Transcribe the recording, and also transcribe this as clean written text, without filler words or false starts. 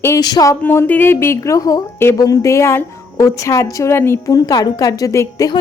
এই সব মন্দিরের বিগ্রহ এবং দেয়াল ও ছাদজোড়া নিপুণ কারুকার্য দেখতে।